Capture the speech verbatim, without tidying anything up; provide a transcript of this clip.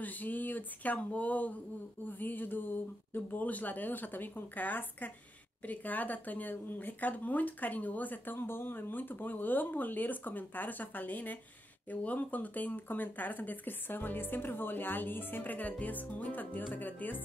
Elogio, disse que amou o, o vídeo do, do bolo de laranja também com casca. Obrigada, Tânia, um recado muito carinhoso, é tão bom, é muito bom. Eu amo ler os comentários, já falei, né? Eu amo quando tem comentários na descrição ali, eu sempre vou olhar ali, sempre agradeço muito a Deus, agradeço.